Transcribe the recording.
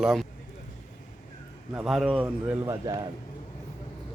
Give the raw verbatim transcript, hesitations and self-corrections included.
Navaron rail Bazar.